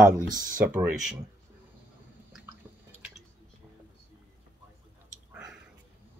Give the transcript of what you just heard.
Separation.